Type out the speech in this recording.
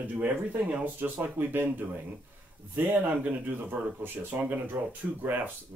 Do everything else just like we've been doing. Then I'm going to do the vertical shift. So I'm going to draw two graphs.